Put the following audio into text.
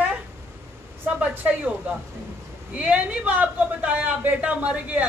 सब अच्छा ही होगा। ये नहीं बाप को बताया बेटा मर गया।